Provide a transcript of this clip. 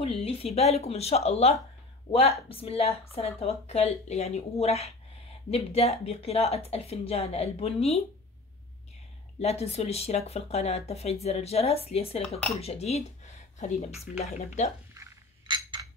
كل اللي في بالكم إن شاء الله. وبسم الله سنتوكل، يعني وراح نبدأ بقراءة الفنجان البني. لا تنسوا الاشتراك في القناة، تفعيل زر الجرس ليصلك كل جديد. خلينا بسم الله نبدأ.